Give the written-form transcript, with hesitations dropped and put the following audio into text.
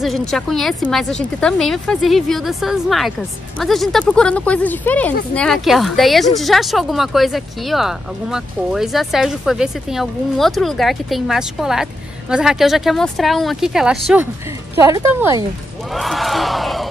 A gente já conhece, mas a gente também vai fazer review dessas marcas. Mas a gente tá procurando coisas diferentes, né, Raquel? Daí a gente já achou alguma coisa aqui, ó. Alguma coisa. Sérgio foi ver se tem algum outro lugar que tem mais chocolate. Mas a Raquel já quer mostrar um aqui que ela achou. Que olha o tamanho.